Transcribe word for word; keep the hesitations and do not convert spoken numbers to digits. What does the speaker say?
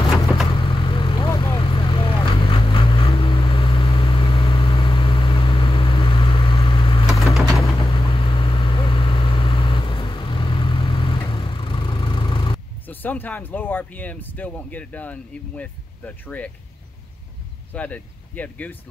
Almost at low R P M. So sometimes low R P Ms still won't get it done, even with the trick. So I had to, you have to goose it a